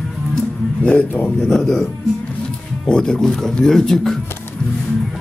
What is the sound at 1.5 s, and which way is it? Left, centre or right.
Speech, centre.